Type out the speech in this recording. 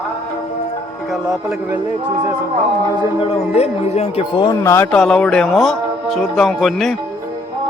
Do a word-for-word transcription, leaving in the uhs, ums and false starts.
ఇక లోపలికి వెళ్ళి చూసేసి వద్దాం. మ్యూజియం కూడా ఉంది. మ్యూజియంకి phone not allowed ఏమో, చూద్దాం కొన్ని.